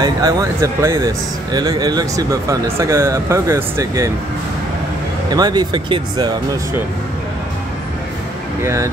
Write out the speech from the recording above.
I wanted to play this. It looks super fun. It's like a pogo stick game. It might be for kids though, I'm not sure. Yeah,